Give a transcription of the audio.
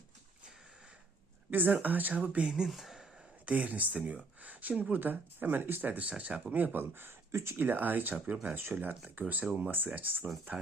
Bizden A çarpı B'nin değerini isteniyor. Şimdi burada hemen içler dışlar çarpımı yapalım. 3 ile A'yı çarpıyorum. Yani şöyle hatta görsel olması açısından.